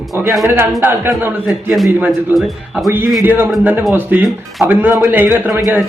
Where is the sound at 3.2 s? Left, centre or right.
Right.